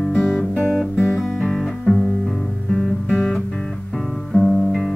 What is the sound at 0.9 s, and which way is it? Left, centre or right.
Guitar, centre.